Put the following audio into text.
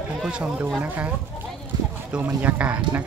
ท่านผู้ชมดูนะคะ ดูบรรยากาศนะคะ